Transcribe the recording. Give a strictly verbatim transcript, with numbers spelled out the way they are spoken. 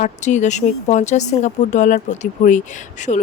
আটত্রিশ দশমিক পঞ্চাশ সিঙ্গাপুর ডলার প্রতি ভরি। ষোলো।